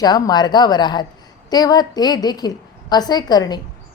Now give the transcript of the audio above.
मार्गावर आहात, तेव्हा ते देखील असे करणे.